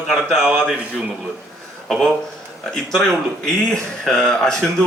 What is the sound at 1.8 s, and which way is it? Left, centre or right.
Speech, centre.